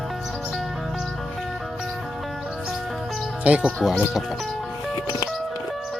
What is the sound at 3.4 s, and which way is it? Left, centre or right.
Speech, right.